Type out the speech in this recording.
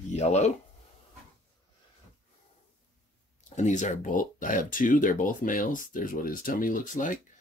Yellow. And these are both, I have two, they're both males. There's what his tummy looks like.